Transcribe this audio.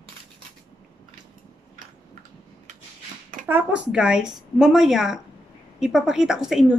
Tapos guys, mamaya, ipapakita ko sa inyo.